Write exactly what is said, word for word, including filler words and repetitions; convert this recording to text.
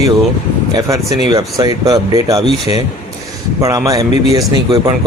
એફઆરસીની website પર update આવી છે, પણ આમાં એમબીબીએસની કોઈ પણ.